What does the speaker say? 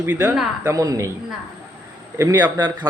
অসুবিধা না। তেমন নেই? না। এমনি আপনার।